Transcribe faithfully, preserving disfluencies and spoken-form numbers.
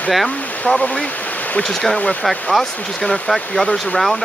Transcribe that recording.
them probably, which is gonna affect us, which is gonna affect the others around.